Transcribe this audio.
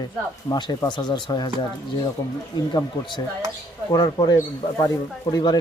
মাসে 5,000 6,000 যেরকম ইনকাম করছে, করার পরে পরিবারের।